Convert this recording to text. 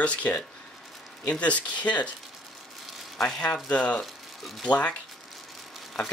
Kit. In this kit, I have the black. I've